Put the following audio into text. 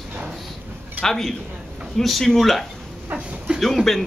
Ha habido un simulacro de un.